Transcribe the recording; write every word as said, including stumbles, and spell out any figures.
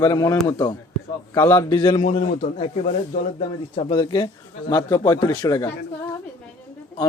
একেবারে মনের মতো কালার ডিজাইন, মনের মতন, একেবারে জলের দামে দিচ্ছে আপনাদেরকে মাত্র পঁয়ত্রিশশো টাকা।